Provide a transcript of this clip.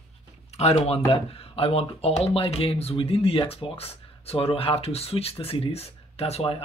I don't want that. I want all my games within the Xbox, so I don't have to switch the CDs. That's why